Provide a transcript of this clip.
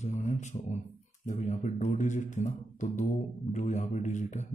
And so on. देखो यहाँ पे दो डिजिट थी ना, तो दो जो यहाँ पे डिजिट है।